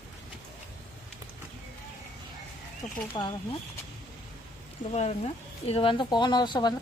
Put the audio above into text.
பூ பாருங்க, இது பாருங்க. இது வந்து போன வருஷம் வந்து.